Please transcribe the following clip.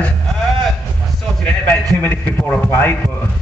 I sorted it out about 2 minutes before I played, but.